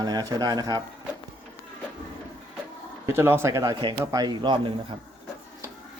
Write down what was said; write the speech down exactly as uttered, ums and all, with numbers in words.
แล้วใช้ได้นะครับ เดี๋ยวจะลองใส่กระดาษแข็งเข้าไปอีกรอบหนึ่งนะครับ